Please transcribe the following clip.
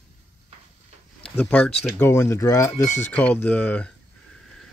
The parts that go in the draft. This is called the